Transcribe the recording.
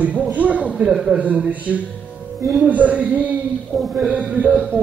Les bourgeois qui ont pris la place de nos messieurs. Ils nous avaient dit qu'on paierait plus d'impôts.